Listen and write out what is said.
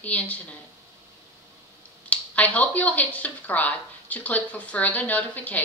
The internet. I hope you'll hit subscribe to click for further notifications.